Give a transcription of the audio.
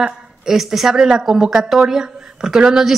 Se abre la convocatoria, porque luego nos dicen